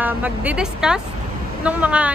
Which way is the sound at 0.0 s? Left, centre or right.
Centre.